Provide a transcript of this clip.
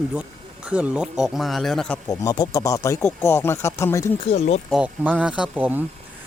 ยศเคลื่อนรถออกมาแล้วนะครับ ผมมาพบกับบ่าวต้อยกกอกนะครับทำไมถึงเคลื่อนรถออกมาครับผม